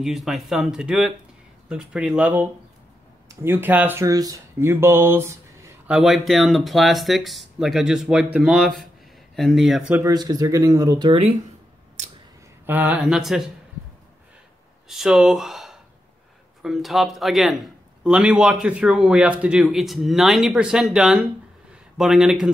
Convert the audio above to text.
Used my thumb to do it. Looks pretty level. New casters, new bowls. I wiped down the plastics, like I just wiped them off, and the flippers because they're getting a little dirty. And that's it. So from top, again, let me walk you through what we have to do. It's 90% done, but I'm going to